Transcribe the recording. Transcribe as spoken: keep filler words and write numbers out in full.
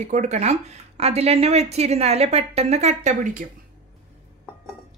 കൊടുക്കണം. അതിൽ തന്നെ വെച്ചിരുന്നാൽ പെട്ടെന്ന് കട്ട പിടിക്കും.